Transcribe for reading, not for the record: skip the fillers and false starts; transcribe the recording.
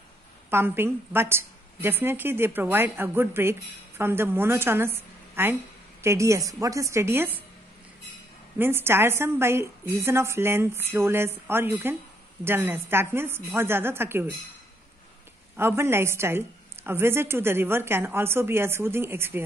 Pumping, but definitely they provide a good break from the monotonous and tedious. What is tedious? Means tiresome by reason of length, slowness, or you can dullness. That means बहुत ज़्यादा थके हुए. Urban lifestyle, a visit to the river can also be a soothing experience.